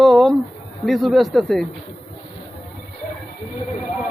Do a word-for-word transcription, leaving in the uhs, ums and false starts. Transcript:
লিচু বেচতেছে।